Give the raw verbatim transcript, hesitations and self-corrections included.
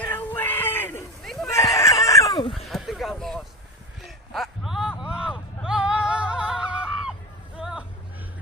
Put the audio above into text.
Gonna win! I think I lost. I